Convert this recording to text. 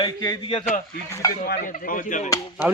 এইদিকে এসো, ইউটিউবে তোমার খবর যাবে।